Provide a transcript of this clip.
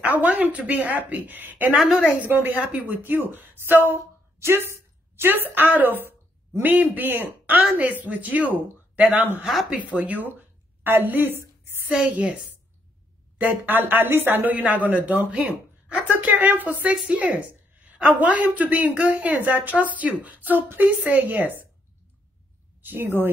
I want him to be happy. And I know that he's going to be happy with you. So just out of me being honest with you that I'm happy for you, at least say yes. That at least I know you're not going to dump him. I took care of him for 6 years. I want him to be in good hands. I trust you. So please say yes. She going,